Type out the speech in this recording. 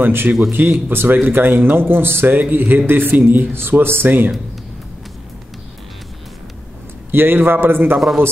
Antigo aqui, você vai clicar em não consegue redefinir sua senha. E aí ele vai apresentar para